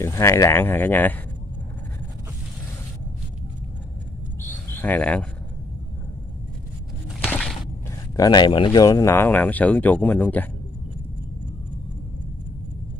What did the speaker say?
Chừng 2 lạng hả cả nhà. 2 lạng. Cỡ này mà nó vô nó nở lúc nào nó xử con chuột của mình luôn trời.